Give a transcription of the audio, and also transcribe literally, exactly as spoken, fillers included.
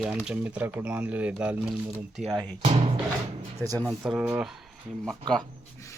आमच्या मित्राकडून आणलेले दाल मिलमधून ती आहे. त्याच्यानंतर ही मक्का.